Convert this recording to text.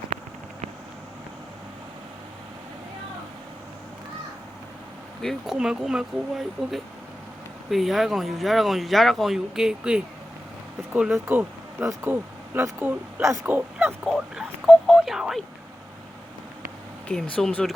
Okay ခိုးမယ်ခိုးမယ်ခိုးပါ။ Okay ဝေးရရကောင်ယူရရကောင်ယူရရကောင်ယူ။ Okay, let's go, let's go, let's go, let's go, let's go, let's go, let's go. ရပါ။ Okay မစိုးမစိုး။